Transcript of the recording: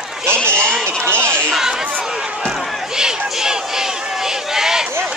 Fumble on the play.